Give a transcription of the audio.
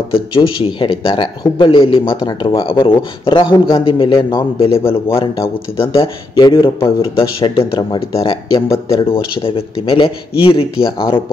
ಜೋಶಿ ಹೇಳಿದ್ದಾರೆ. ಹುಬ್ಬಳ್ಳಿಯಲ್ಲಿ ಮಾತನಾಡಿರುವ ಅವರು, ರಾಹುಲ್ ಗಾಂಧಿ ಮೇಲೆ non bailable warrant ಆಗುತ್ತಿದ್ದಂತೆ ಯಡಿಯೂರಪ್ಪ ವಿರುದ್ಧ ಷಡ್ಯಂತ್ರ ಮಾಡಿದ್ದಾರೆ. 82 ವರ್ಷದ ವ್ಯಕ್ತಿ ಮೇಲೆ ಈ ರೀತಿಯ ಆರೋಪ.